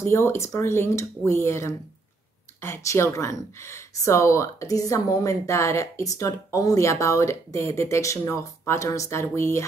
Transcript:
Leo is very linked with children. So this is a moment that it's not only about the detection of patterns that we